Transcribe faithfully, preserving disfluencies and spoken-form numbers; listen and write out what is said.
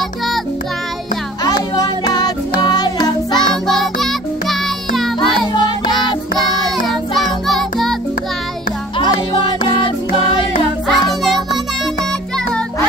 Aiwa ndadzungaira musango. Aiwa ndadzungaira musango. Aiwa ndadzungaira musango.